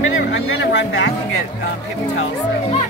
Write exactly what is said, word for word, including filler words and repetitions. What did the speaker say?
I'm gonna, I'm gonna run back and get um, paper towels.